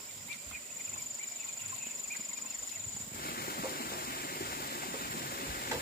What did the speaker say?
(no speech)